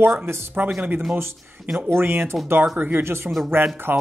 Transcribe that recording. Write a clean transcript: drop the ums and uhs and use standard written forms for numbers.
This is probably going to be the most, you know, oriental darker here, just from the red color.